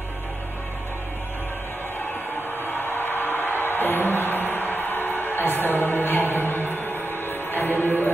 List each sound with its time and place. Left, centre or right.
2.6 s music: left